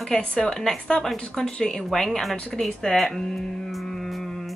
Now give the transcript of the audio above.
Okay, so next up I'm just going to do a wing, and I'm just going to use the